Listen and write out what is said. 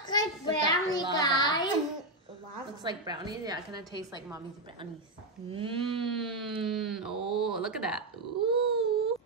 Like brownie, guys. Lava. Looks like brownies. Yeah, it kind of tastes like mommy's brownies. Oh, look at that. Ooh.